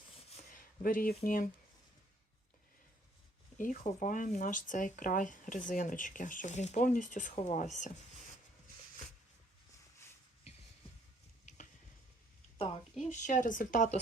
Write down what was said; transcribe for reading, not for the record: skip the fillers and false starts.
Вирівнюємо і ховаємо наш цей край резиночки, щоб він повністю сховався. Так, і ще результат.